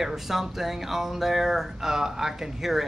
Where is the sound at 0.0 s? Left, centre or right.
Centre.